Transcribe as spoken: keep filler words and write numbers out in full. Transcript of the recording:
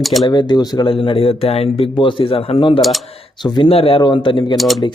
ಕೆಲವೇ ದಿವಸಗಳಲ್ಲಿ ನಡೆಯುತ್ತೆ. And big boss season ಹನ್ನೊಂದರ ಸೊ ವಿನ್ನರ್ ಯಾರು ಅಂತ ನಿಮಗೆ ನೋಡ್ಲಿಕ್ಕೆ.